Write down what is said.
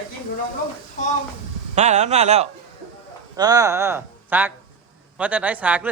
กินขนมลงท้อง มาแล้ว มาแล้ว เออ สาก ว่าจั่งใด สากหรือ